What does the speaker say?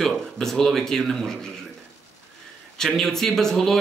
Все, без голови Київ не може вже жити. Чернівці без голови.